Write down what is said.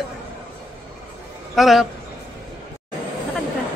Harap. Lakad ka.